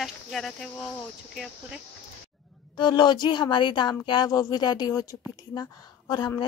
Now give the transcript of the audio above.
Test वगैरह थे वो हो चुके हैं पूरे। तो लो जी हमारी धाम क्या है वो भी रेडी हो चुकी थी ना, और हमने।